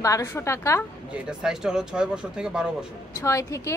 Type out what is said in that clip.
1200 টাকা। জি, এটা সাইজটা হলো 6 বছর থেকে 12 বছর। 6 থেকে